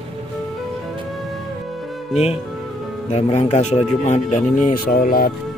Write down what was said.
Ini dalam rangka sholat Jumat dan ini sholat.